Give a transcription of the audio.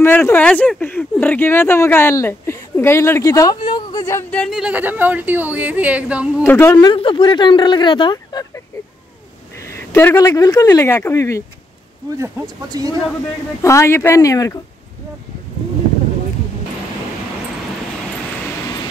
मेरे तो ऐसे डर गई मैं तो, मकायल ले गई लड़की तो। आप लोगों को जब डर नहीं लगा जब मैं उल्टी हो गई थी एकदम? तो डर, मेरे को तो पूरे टाइम डर लग रहा था, तेरे को लग बिल्कुल नहीं लगा कभी भी। हाँ ये पहननी है मेरे को।